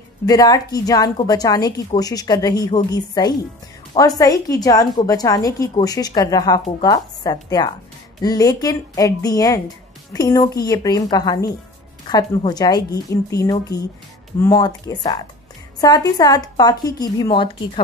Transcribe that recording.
विराट की जान को बचाने की कोशिश कर रही होगी सई और सई की जान को बचाने की कोशिश कर रहा होगा सत्या। लेकिन eight the end तीनों की ये प्रेम कहानी खत्म हो जाएगी इन तीनों की मौत के साथ। साथ ही साथ पाखी की भी मौत की खबर।